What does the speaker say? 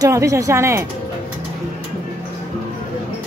Cho tới xa xa nè.